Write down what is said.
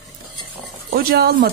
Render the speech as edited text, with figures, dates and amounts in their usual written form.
Ocağa almadan